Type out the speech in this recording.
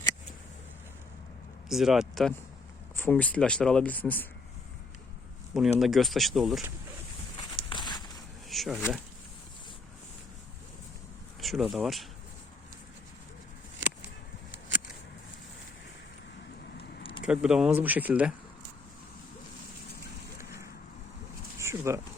Ziraatten fungisit ilaçları alabilirsiniz. Bunun yanında göz taşı da olur. Şöyle. Şurada da var. Kök budamamız bu şekilde. Şurada.